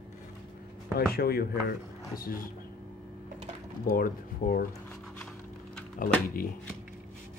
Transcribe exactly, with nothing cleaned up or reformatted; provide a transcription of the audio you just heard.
I show you here, this is board for L E D.